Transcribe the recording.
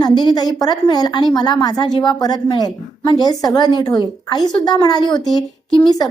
नंदिनीताई परत मिळेल आणि मला माझा जीवा परत मिळेल, म्हणजे सगळं नीट होईल. आई सुद्धा म्हणाली होती की मी.